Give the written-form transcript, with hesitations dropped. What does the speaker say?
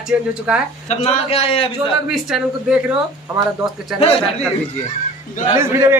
Change हो चुका है। सब नहा के आए हैं अभी। जो लोग भी इस चैनल को देख रहे हो, हमारा दोस्त के चैनल को सब्सक्राइब कर दीजिए। इस वीडियो।